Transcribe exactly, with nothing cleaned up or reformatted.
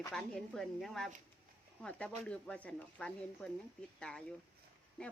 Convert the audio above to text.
ฝันเห็นเพิ่นยังว่า ฮอดแต่บ่ลืมว่าซั่นดอกฝันเห็นเพิ่นยังติดตาอยู่ แนว